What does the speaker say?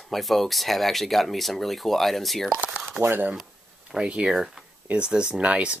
My folks have actually gotten me some really cool items here. One of them right here is this nice